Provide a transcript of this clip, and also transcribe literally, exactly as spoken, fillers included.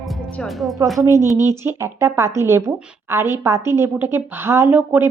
চলো, প্রথমেই নিয়ে নিয়েছি একটা পাতি লেবু, আর এই পাতি লেবুটাকে ভালো করে।